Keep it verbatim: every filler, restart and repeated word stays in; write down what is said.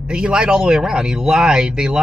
He lied all the way around. He lied. They lied.